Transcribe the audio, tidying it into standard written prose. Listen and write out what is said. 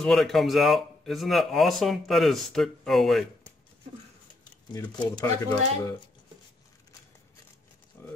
What it comes out. Isn't that awesome? That is the, oh wait. I need to pull the package off of that.